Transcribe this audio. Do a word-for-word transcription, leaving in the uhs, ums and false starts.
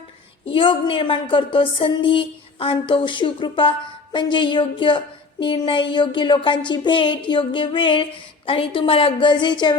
योग निर्माण करतो, संधी आणतो. शिवकृपा म्हणजे योग्य निर्णय, योग्य लोकांची भेट, योग्य वेळ आणि तुम्हाला गरजेच्या.